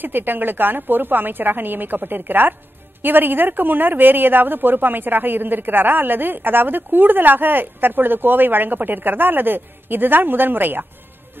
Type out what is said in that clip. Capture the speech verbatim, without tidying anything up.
திட்டங்களுக்கான பொறுப்பு அமைச்சராக நியமிக்கப்பட்டிருக்கிறார். இவர் இதற்கு முன்னர் வேறு ஏதாவது பொறுப்பு அமைச்சராக இருந்திருக்கிறாரா, அல்லது அதாவது கூடுதலாக தற்பொழுது கோவை வழங்கப்பட்டிருக்கிறதா, அல்லது இதுதான் முதன்முறையா?